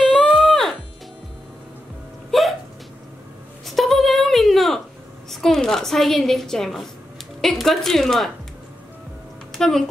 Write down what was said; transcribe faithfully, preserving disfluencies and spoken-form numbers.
まい。え、スタバだよみんな。スコーンが再現できちゃいます。え、ガチうまい。多分。